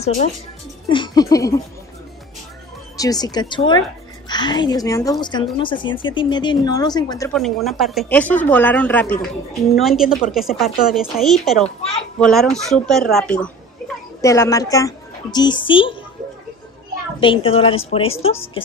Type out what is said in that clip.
¿Verdad? Juicy Couture. Ay, Dios mío, ando buscando unos así en 7.5 y no los encuentro por ninguna parte. Esos volaron rápido. No entiendo por qué ese par todavía está ahí, pero volaron súper rápido. De la marca GC, $20 por estos, que